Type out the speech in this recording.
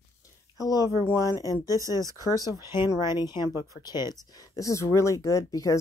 Hello everyone, and this is Cursive Handwriting Handbook for Kids. This is really good because